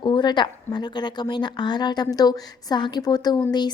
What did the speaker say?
ఊరట, మరొక రకమైన ఆరాటంతో సాగిపోతూ ఉంది.